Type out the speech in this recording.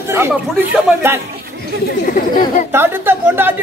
ஆமா, பிடிச்ச மந்திரி. தடுத்த பொண்டாட்டி.